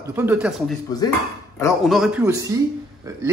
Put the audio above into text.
Nos pommes de terre sont disposées. Alors on aurait pu aussi les